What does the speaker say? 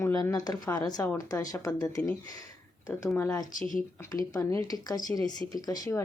मुलांना तर फारच आवडतं अशा पद्धतीने. तर तुम्हाला आजची ही आपली पनीर टिक्काची रेसिपी कशी वाटली?